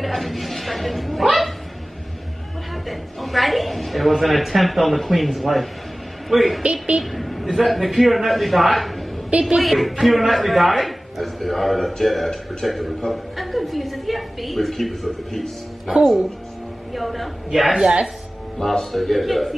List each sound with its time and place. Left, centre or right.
0.0 s speech: centre
2.9 s a man's voice: centre
6.6 s a woman's voice: right
7.0 s a man's voice: centre